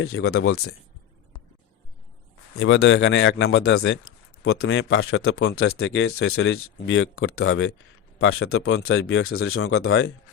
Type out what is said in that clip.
সে কথা বলছে। এবার দেখো, এখানে 1 নাম্বার আছে, প্রথমে 550 থেকে 46 বিয়োগ করতে হবে। 550 বিয়োগ 46 সমান কত হয়?